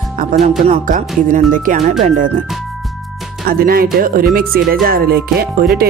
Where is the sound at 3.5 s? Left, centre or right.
Right.